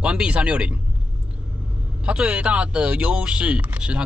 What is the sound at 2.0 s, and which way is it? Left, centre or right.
Speech, right.